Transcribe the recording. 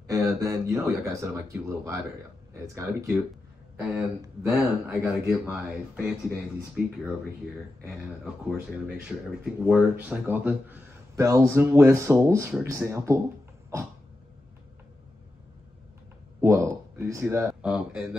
And then, you know, I gotta set up my cute little vibe area. It's gotta be cute. And then I gotta get my fancy dancy speaker over here. And of course, I gotta make sure everything works, like all the bells and whistles, for example. Oh. Whoa, did you see that? And